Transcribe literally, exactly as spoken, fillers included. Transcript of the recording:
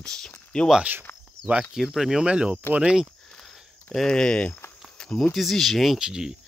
Eu acho. Vaqueiro para mim é o melhor. Porém, é muito exigente de.